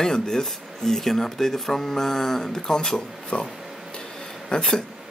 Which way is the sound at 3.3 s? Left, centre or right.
Left.